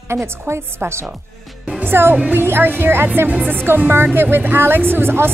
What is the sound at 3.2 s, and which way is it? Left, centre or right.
Speech, right.